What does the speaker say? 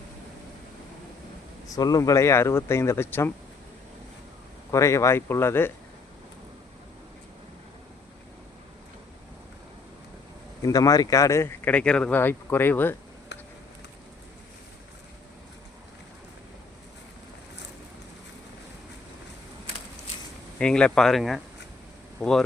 சொல்லும் விலை 65 லட்சம், குறைய வாய்ப்புள்ளது. இந்த மாதிரி காடு கிடைக்கிறதுக்கு வாய்ப்பு குறைவு. நீங்களே பாருங்கள். ஒவ்வொரு.